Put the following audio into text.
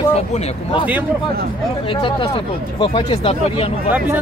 Pe bune, acum. Poftim? Exact asta e. Vă faceți datoria, nu vă Dar bine.